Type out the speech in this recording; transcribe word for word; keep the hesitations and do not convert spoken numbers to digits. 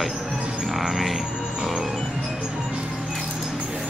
You know what I mean? Uh,